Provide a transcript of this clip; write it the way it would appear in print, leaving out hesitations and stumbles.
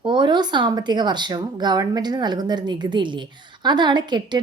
ഓരോ സാമ്പത്തിക വർഷവും ഗവൺമെൻറ്റിന് നൽകുന്നൊരു നികുതിയില്ലേ, അതാണ് കെട്ടിട.